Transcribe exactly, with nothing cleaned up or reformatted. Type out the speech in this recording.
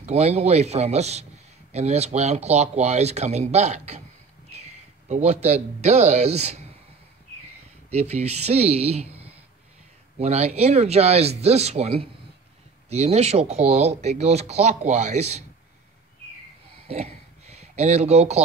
going away from us, and then it's wound clockwise coming back. But what that does, if you see, when I energize this one, the initial coil, it goes clockwise, and it'll go clockwise.